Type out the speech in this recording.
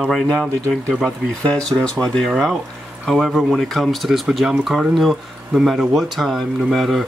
Right now they think they're about to be fed, so that's why they are out. However, when it comes to this pajama cardinal, no matter what time, no matter